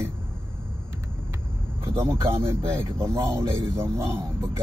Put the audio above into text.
Because I'm going to comment back. If I'm wrong, ladies, I'm wrong. But